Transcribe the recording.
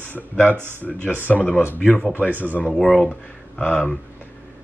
That's just some of the most beautiful places in the world.